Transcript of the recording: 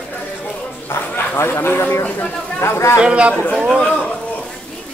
Ay, amiga, amiga, amiga. Izquierda, por favor.